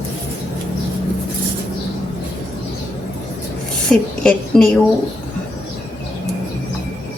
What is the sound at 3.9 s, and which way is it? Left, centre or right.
Speech, centre.